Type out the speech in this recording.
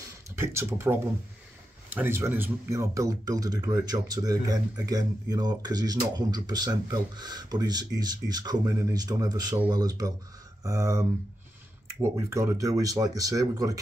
Picked up a problem. And he's you know, Bill did a great job today again, you know, because he's not 100% Bill, but he's come in and he's done ever so well as Bill. What we've got to do is, like I say, we've got to